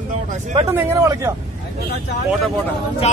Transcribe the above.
പെട്ടെന്ന് എങ്ങനെ വളയ്ക്കാം? പോട്ടെ പോട്ടെ.